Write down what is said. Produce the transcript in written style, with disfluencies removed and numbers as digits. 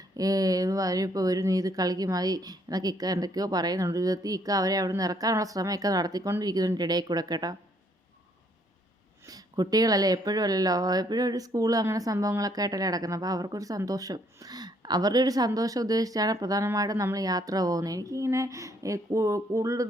ഇത് വരും, ഇപ്പോൾ വരും, നീ ഇത് കളിക്ക് മതി എന്നൊക്കെ ഇക്ക എന്തൊക്കെയോ പറയുന്നുണ്ട്. ഒരു വിധത്തിൽ ഇക്ക അവരെ അവിടെ നിന്ന് ഇറക്കാനുള്ള ശ്രമമൊക്കെ നടത്തിക്കൊണ്ടിരിക്കുന്നുണ്ട് ഇടയിൽ കൂടെ കേട്ടോ. കുട്ടികളല്ലേ, എപ്പോഴും അല്ലല്ലോ, എപ്പോഴും ഒരു സ്കൂൾ അങ്ങനെ സംഭവങ്ങളൊക്കെ ആയിട്ടല്ലേ നടക്കുന്നത്. അപ്പോൾ അവർക്കൊരു സന്തോഷം, അവരുടെ ഒരു സന്തോഷം ഉദ്ദേശിച്ചാണ് പ്രധാനമായിട്ടും നമ്മൾ യാത്ര പോകുന്നത്. എനിക്കിങ്ങനെ കൂടുതൽ.